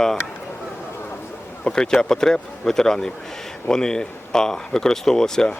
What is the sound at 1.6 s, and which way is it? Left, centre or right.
Speech, centre.